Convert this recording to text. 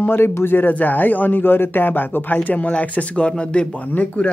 राम्ररी बुझेर जा है, अनि गएर त्यहाँ भएको फाइल चाहिँ मलाई एक्सेस गर्न दे भन्ने कुरा।